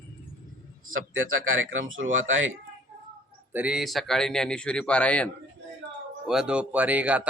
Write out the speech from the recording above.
सप्त्याचा कार्यक्रम सुरुवात आहे. तरी सकाळी ज्ञानेश्वरी पारायण व दुपारी गाथा.